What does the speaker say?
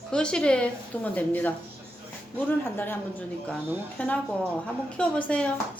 거실에 두면 됩니다. 물은 한 달에 한 번 주니까 너무 편하고 한번 키워보세요.